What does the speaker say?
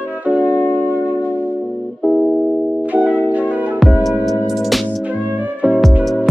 (no speech)